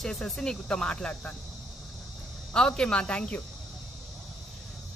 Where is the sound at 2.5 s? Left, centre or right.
Centre.